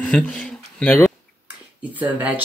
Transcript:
Nego? It's a veg.